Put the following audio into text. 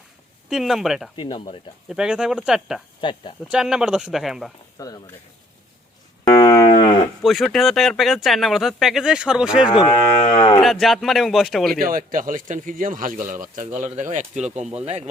3 number এটা। 3 number এটা। এই প্যাকেজ থাকবে চারটা। চারটা। তো 4 নাম্বার দর্শক দেখাই আমরা। চলেন আমরা দেখাই। 65,000 টাকার প্যাকেজ 4 নাম্বার, অর্থাৎ প্যাকেজের সর্বশেষ গরু। এটা জাত মান এবং বয়সটা বলে দিন। এটাও একটা হলস্টাইন ফ্রিজিয়ান হাঁস গলার বাচ্চা। গলাটা দেখো এক কিলো কম্বল না।